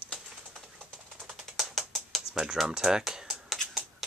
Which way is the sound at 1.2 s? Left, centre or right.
Centre.